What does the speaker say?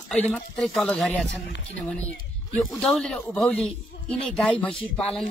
अहिले मात्रै तल झरेका छन्, किनभने यो उधौली र उभौली यिनै गाई भैँसी पालन।